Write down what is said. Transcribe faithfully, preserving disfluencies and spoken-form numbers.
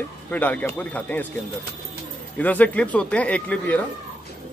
फिर डाल के आपको दिखाते हैं इसके अंदर। इधर से क्लिप्स होते हैं, एक क्लिप ये रहा।